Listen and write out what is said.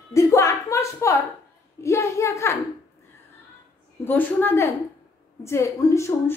দীর্ঘ 8 মাস পর ইয়াহিয়া খান ঘোষণা দেন যে 1959।